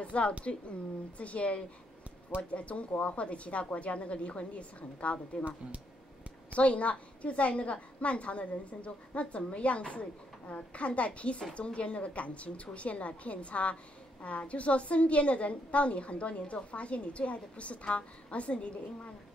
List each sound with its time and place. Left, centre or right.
0.0 s a woman's voice: left
6.5 s a woman's voice: left